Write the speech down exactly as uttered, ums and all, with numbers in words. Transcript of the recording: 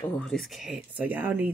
Oh, this cat. So y'all need